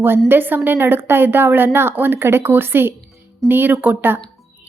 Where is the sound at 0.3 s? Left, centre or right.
Right.